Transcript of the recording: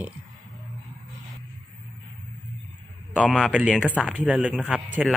ต่อมาเป็นเหรียญกระสาบที่ระลึกนะครับเช่น